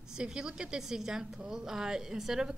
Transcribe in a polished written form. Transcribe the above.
So if you look at this example, instead of